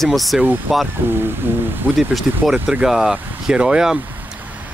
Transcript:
Nalazimo se u parku u Budimpešti pored Trga Heroja.